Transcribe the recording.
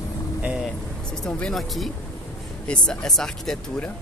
Vocês estão vendo aqui essa arquitetura.